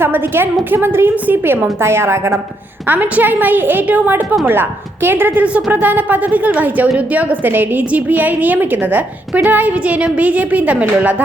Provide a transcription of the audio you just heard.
സമ്മതിക്കാൻ മുഖ്യമന്ത്രിയും CPM-ഉം തയ്യാറാകണം. അമിത്ഷായുമായി ഏറ്റവും അടുപ്പമുള്ള, കേന്ദ്രത്തിൽ സുപ്രധാന പദവികൾ വഹിച്ച ഒരു ഉദ്യോഗസ്ഥനെ DGP-യായി നിയമിക്കുന്നത് പിണറായി വിജയനും BJPയും തമ്മിലുള്ള